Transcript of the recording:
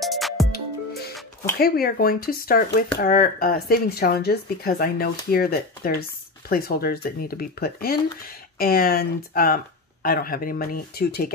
Okay, we are going to start with our savings challenges because I know here that there's placeholders that need to be put in, and I don't have any money to take